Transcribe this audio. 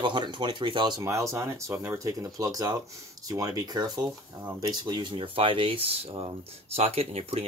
123,000 miles on it, so I've never taken the plugs out. So you want to be careful. Basically using your 5/8 socket, and you're putting